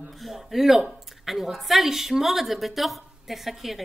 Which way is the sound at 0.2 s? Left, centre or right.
Centre.